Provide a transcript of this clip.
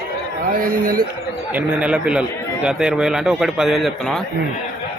8 నెలలు. 8 నెలల పిల్లలు. జత 20,000 అంటే ఒకటి 10,000 చెప్తున్నావా?